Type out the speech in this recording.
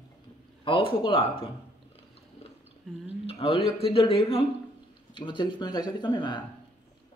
Olha o chocolate. Olha que delícia. Eu vou ter que experimentar isso aqui também, mas.